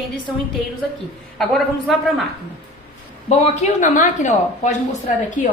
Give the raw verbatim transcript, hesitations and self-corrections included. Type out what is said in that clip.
Ainda estão inteiros aqui. Agora vamos lá pra máquina. Bom, aqui na máquina, ó, pode mostrar aqui, ó.